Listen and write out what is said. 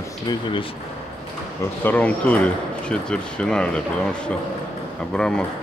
Встретились во втором туре в четвертьфинале, потому что Абрамов